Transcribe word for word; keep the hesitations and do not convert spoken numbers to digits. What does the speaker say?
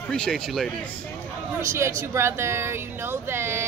Appreciate you, ladies. Appreciate you, brother. You know that.